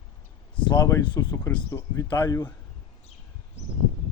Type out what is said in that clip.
Слава Ісусу Христу! Вітаю!